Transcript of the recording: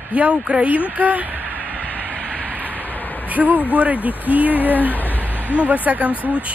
Я украинка, живу в городе Киеве. Ну, во всяком случае,